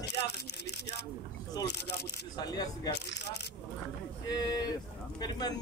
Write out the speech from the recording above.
Χιλιάδες μελίσσια σε όλο τον κάμπο της Θεσσαλίας, στην Καρδίτσα, και περιμένουμε.